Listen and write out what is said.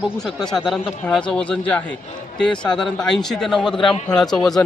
बघू शकता, साधारणतः फळाचं वजन जे आहे ते साधारणतः 80 ते 90 ग्रॅम फळाचं वजन.